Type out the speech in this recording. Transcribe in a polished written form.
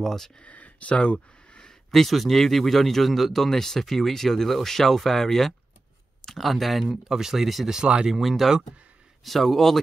Was. So this was new. We'd only done this a few weeks ago, the little shelf area. And then obviously this is the sliding window. So all the